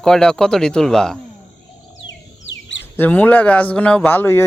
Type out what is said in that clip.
কয়টা কতটি তুলবা? যে মূলা গাছগুলো ভালোই।